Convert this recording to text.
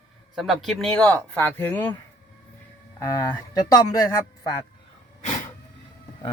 สำหรับคลิปนี้ก็ฝากถึง เจ้าต้อมด้วยครับ ฝาก